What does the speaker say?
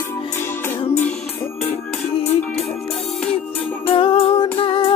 Tell me, baby, 'cause I need to know now.